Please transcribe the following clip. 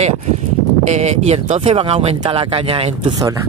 Y entonces van a aumentar la caña en tu zona.